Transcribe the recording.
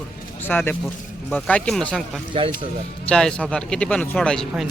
सादेपूर. बर, काय किंमत सांगता? 40,000. 40,000. किती पण सोडायची फायनल?